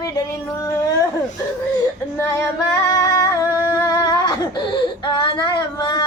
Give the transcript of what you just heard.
బిడ్డ నిన్ను. నాయమ్మా, నాయమ్మా.